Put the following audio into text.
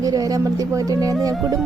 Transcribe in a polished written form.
ഗുരുവായൂർ അമ്പലത്തിൽ പോയിട്ടുണ്ടായിരുന്നു. ഞാൻ കുടുംബം.